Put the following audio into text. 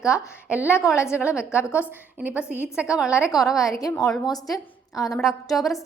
എല്ലാ കോളേജുകളും വെക്കുക. Because ഇനിയിപ്പോൾ സീറ്റ്സ് ഒക്കെ വളരെ കുറവായിരിക്കും. ഓൾമോസ്റ്റ് നമ്മുടെ ഒക്ടോബർ.